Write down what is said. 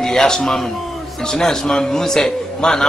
Deɛ yɛasoma me no nso na ɛsoma me hu sɛ maa na.